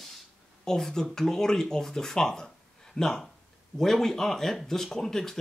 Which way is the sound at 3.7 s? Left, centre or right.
Centre.